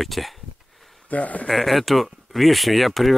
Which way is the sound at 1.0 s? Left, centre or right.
Left.